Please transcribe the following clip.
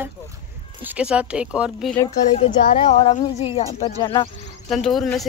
उसके साथ एक और भी लड़का लेके जा रहा है। और अम्मी जी यहाँ पर जो है ना तंदूर में से।